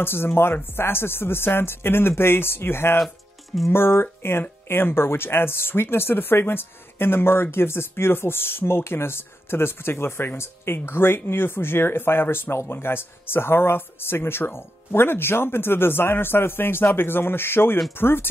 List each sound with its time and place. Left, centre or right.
0.0 s speech: left